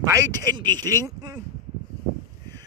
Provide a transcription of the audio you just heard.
Beidhändig linken.